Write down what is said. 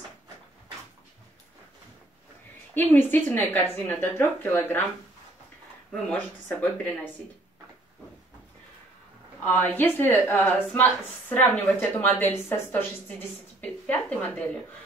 И вместительная корзина до 3 килограмм вы можете с собой переносить. Если сравнивать эту модель со 165 моделью,